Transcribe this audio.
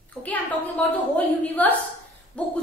Okay, I am talking about the whole universe. वो कुछ।